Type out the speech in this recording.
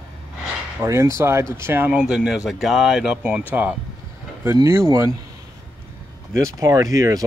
are inside the channel, then there's a guide up on top. The new one, this part here is